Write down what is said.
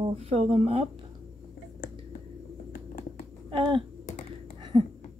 We'll fill them up.